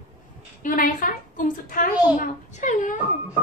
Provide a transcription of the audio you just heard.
อยู่ไหนคะ กลุ่มสุดท้ายของเรา ใช่แล้ว